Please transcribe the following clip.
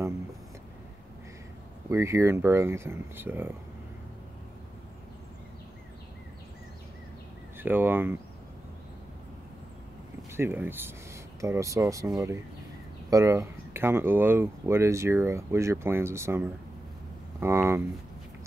We're here in Burlington, so see if I thought I saw somebody. But comment below, what is your plans this summer?